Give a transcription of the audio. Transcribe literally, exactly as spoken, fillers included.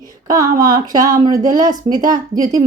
Kamaksha Mrudula Smitha Dyuti.